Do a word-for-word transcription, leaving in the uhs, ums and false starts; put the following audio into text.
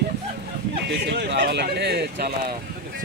Patient రావాలంటే చాలా.